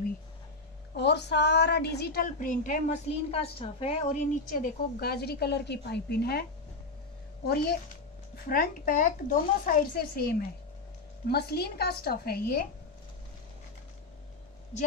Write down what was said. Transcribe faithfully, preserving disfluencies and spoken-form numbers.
भी। और सारा डिजिटल प्रिंट है, मसलिन का स्टफ है। और ये नीचे देखो गाजरी कलर की पाइपिंग है और ये फ्रंट बैक दोनों साइड से सेम है, मसलिन का स्टफ है ये।